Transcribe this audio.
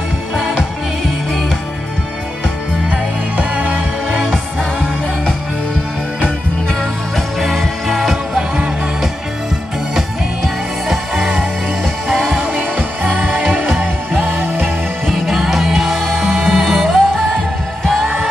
Pag-ibig ay parang lansangan ng pagkakawaan. Kaya sa ating awit tayo ay maghigayan.